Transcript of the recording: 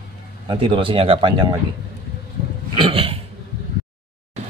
Nanti durasinya agak panjang lagi.